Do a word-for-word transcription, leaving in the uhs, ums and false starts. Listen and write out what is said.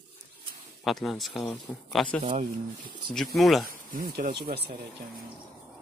Patlan chiqaversin. Qaysi? Daha yulinib ketdi. Jupmi ular? Hı, ikkalasi jup aksar ekan.